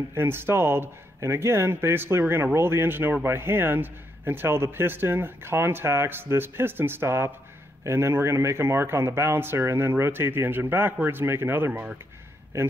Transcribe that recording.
Installed. And again, basically we're going to roll the engine over by hand until the piston contacts this piston stop, and then we're going to make a mark on the balancer and then rotate the engine backwards and make another mark. And